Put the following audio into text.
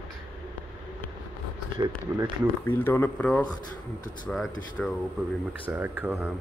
Sonst hätten wir nicht genug Bilder gebracht. Und der zweite ist da oben, wie wir gesagt haben.